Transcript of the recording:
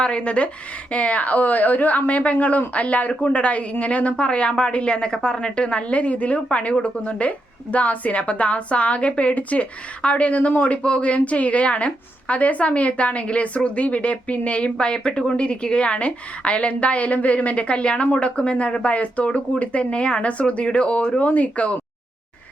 പറയുന്നത്. ഒരു അമ്മയും പെങ്ങളും എല്ലാവർക്കും ഉണ്ടടാ, ഇങ്ങനെയൊന്നും പറയാൻ പാടില്ല എന്നൊക്കെ പറഞ്ഞിട്ട് നല്ല രീതിയിൽ പണി കൊടുക്കുന്നുണ്ട് ദാസിന്. അപ്പൊ ദാസ് ആകെ പേടിച്ച് അവിടെ നിന്നും ഓടിപ്പോവുകയും ചെയ്യുകയാണ്. അതേ സമയത്താണെങ്കിൽ ശ്രുതി ഇവിടെ പിന്നെയും ഭയപ്പെട്ടുകൊണ്ടിരിക്കുകയാണ്. അയാൾ എന്തായാലും വരും, എന്റെ കല്യാണം മുടക്കുമെന്ന ഭയത്തോടു കൂടി തന്നെയാണ് ശ്രുതിയുടെ ഓരോ നീക്കവും.